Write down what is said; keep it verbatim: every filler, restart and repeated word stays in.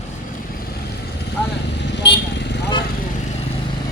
How are you?